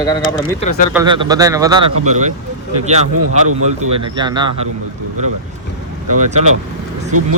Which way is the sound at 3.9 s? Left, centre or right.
Centre.